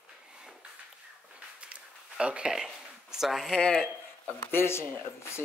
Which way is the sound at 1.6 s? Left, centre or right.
Right.